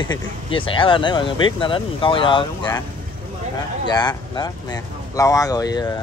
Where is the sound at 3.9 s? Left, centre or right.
Centre.